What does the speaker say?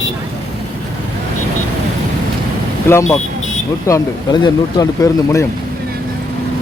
கிளாம்பாக்கம் நூற்றாண்டு கலைஞர் நூற்றாண்டு பேருந்து முனையம்.